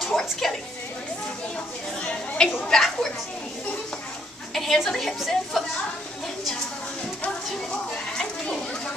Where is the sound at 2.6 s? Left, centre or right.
Centre.